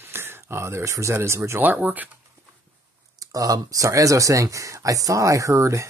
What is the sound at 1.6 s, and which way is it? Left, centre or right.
Speech, right.